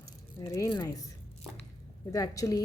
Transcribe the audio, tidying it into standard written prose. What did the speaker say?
Very nice. ಇದು actually.